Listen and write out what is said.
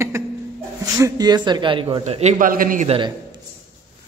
ये सरकारी क्वार्टर, एक बालकनी किधर है?